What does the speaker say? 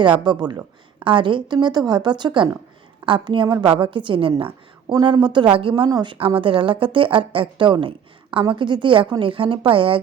আব্বা বলল, আরে তুমি এত ভয় পাচ্ছ কেন? আপনি আমার বাবাকে চেনেন না। ওনার মতো রাগী মানুষ আমাদের এলাকাতে আর একটাও নেই। আমাকে যদি এখন এখানে পায়।